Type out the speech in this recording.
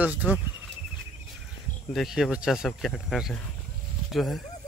दोस्तों देखिए बच्चा सब क्या कर रहे हैं जो है।